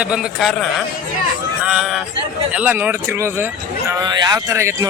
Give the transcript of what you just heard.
ಬಂದ ಕಾರಣ ಎಲ್ಲ ನೋಡ್ತಿರ್ಬೋದು ಯಾವ ಥರ ಆಗೈತೆ.